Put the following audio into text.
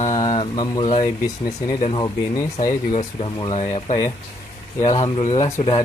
Memulai bisnis ini dan hobi ini, saya juga sudah mulai apa ya? Ya alhamdulillah sudah.